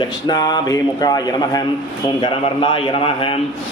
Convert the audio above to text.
దక్షిణాభిముఖాయ నమః. ఓం గణవర్ణాయ నమః.